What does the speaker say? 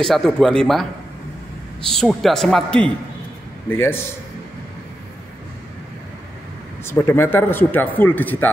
125 sudah smart key. Nih guys. Speedometer sudah full digital.